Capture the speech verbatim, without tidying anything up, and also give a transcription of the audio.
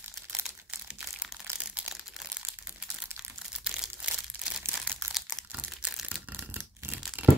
(no speech)